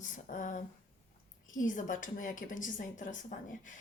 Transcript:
I zobaczymy, jakie będzie zainteresowanie.